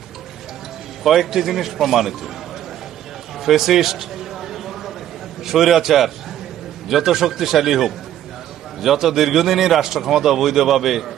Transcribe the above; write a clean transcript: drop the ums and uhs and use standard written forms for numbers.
কয়েকটি জিনিস প্রমাণিত। ফ্যাসিস্ট স্বৈরাচার যত শক্তিশালী হোক, যত দীর্ঘদিনই রাষ্ট্র ক্ষমতা অবৈধভাবে।